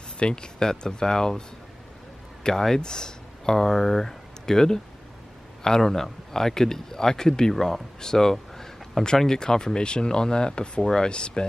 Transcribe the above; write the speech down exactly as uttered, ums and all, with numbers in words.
Think that the valve guides are good. I don't know. I could I could be wrong. So I'm trying to get confirmation on that before I spend.